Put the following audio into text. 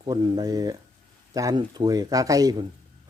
ก้นใน จานถ้วยกาไก่พุ่น